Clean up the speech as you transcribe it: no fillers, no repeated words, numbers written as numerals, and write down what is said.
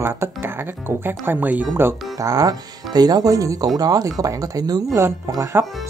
Là tất cả các củ khác, khoai mì cũng được. Đó, thì đối với những cái củ đó thì các bạn có thể nướng lên hoặc là hấp.